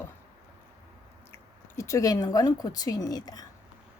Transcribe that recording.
이쪽에 있는 거는 고추입니다.